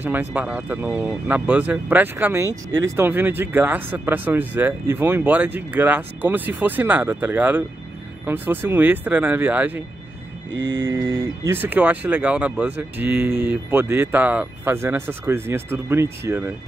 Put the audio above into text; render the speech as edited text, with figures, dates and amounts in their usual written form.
Mais barata na Buser. Praticamente eles estão vindo de graça pra São José e vão embora de graça, como se fosse nada, tá ligado? Como se fosse um extra na viagem. E isso que eu acho legal na Buser, de poder tá fazendo essas coisinhas tudo bonitinha, né?